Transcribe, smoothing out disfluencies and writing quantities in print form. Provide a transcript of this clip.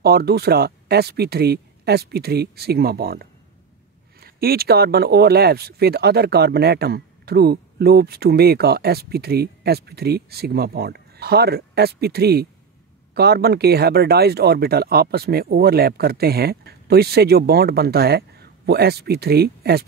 और दूसरा sp3 sp3 sigma bond. Each carbon overlaps with other carbon atom through lobes to make a sp3 sp3 sigma bond. Her sp3 carbon के hybridised orbital आपस में overlap करते हैं तो इससे जो बॉन्ड बनता है वो sp3 sp3।